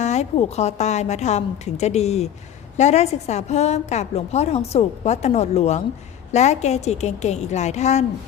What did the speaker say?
ม้ผูกคอตายมาทำถึงจะดี และได้ศึกษาเพิ่มกับหลวงพ่อทองสุขวัดตโนดหลวง และเกจิเก่งๆอีกหลายท่าน